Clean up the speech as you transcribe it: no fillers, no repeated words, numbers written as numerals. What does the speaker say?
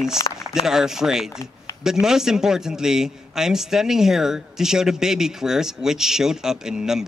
That are afraid. But most importantly, I'm standing here to show the baby queers which showed up in numbers.